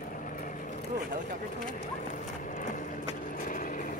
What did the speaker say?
Oh, helicopter coming?